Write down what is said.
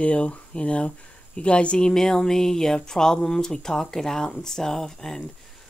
Do, you know. You guys email me, you have problems, we talk it out and stuff, and